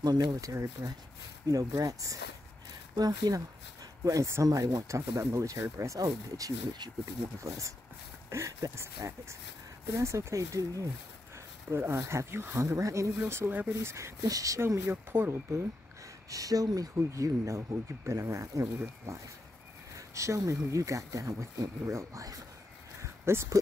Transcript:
I'm a military brat. You know, brats. Well, you know, well, and somebody want to talk about military brats. Oh, bitch, you wish you could be one of us. That's facts. But that's okay, do you? But have you hung around any real celebrities? Then show me your portal, boo. Show me who you know, who you've been around in real life. Show me who you got down with in real life. Let's put